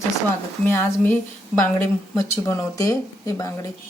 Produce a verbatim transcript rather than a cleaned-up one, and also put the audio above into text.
स्वागत. मी आज मी बांगडे मच्छी बनवते. हे बांगडे.